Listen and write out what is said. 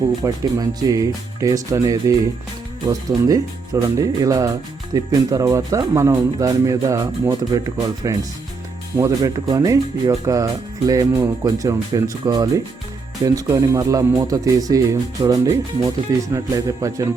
పట్టి మంచి టేస్ట్ అనేది వస్తుంది. చూడండి, ఇలా తిప్పిన తర్వాత మనం దాని మీద మూత పెట్టుకోవాలి ఫ్రెండ్స్. మూత పెట్టుకొని ఈ యొక్క ఫ్లేము కొంచెం పెంచుకోవాలి. పెంచుకొని మరలా మూత తీసి చూడండి, మూత తీసినట్లయితే పచ్చెన.